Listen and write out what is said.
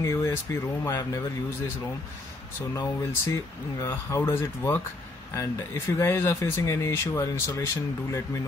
AOSP ROM. I have never used this ROM, so now we'll see how does it work. And if you guys are facing any issue while installation, do let me know.